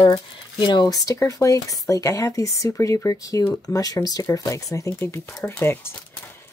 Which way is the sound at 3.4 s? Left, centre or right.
Left.